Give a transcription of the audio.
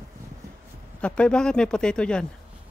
Apay, bakit may potato dyan?